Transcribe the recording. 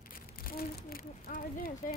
And I didn't say.